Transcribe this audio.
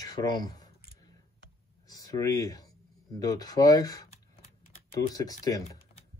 From 3.5 to 16.